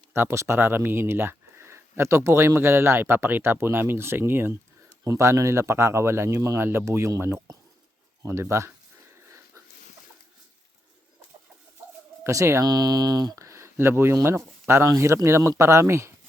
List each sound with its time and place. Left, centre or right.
0.1 s speech: right
12.2 s speech: right
12.6 s speech: right
13.3 s speech: right